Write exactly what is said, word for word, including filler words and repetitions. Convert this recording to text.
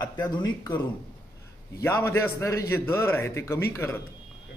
अत्याधुनिक करून यामध्ये असणारे जे दर आहे ते कमी करत.